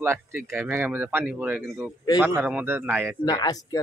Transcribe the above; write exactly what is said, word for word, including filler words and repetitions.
Plastic ঘামে ঘামে যে পানি পড়ে, কিন্তু পাথারের মধ্যে নাই। না আজকে।